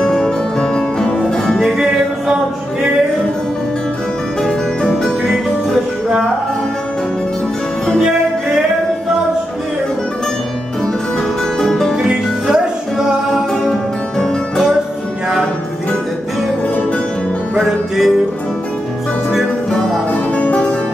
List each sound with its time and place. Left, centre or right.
0.0 s music: centre
1.6 s music: centre
4.4 s music: centre
11.5 s music: centre
11.9 s music: centre
17.6 s music: centre
20.3 s music: left